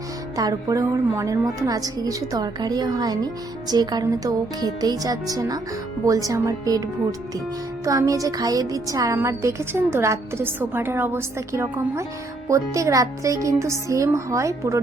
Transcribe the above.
তার উপরে ওর মনের মতন আজকে কিছু তরকারিও হয়নি, যে কারণে তো ও খেতেই যাচ্ছে না, বলছে আমার পেট ভর্তি। তো আমি এই যে খাইয়ে দিচ্ছি। আর আমার দেখেছেন তো রাত্রের সোফাটার অবস্থা কীরকম হয়, প্রত্যেক রাত্রেই কিন্তু সেম হয়, পুরো।